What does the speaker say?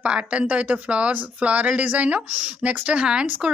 ప్యాటర్న్తో అయితే floral design. Next hands కూడా.